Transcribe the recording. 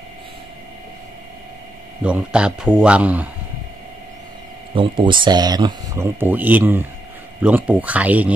หลวงตาพวง หลวงปู่แสง หลวงปู่อิน หลวงปู่ไข่อย่าง